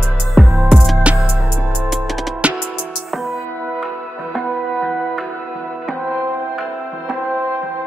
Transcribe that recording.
(no speech)